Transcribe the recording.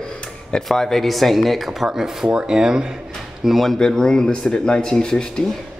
At 580 St. Nick, apartment 4M, in one bedroom, listed at $1,950.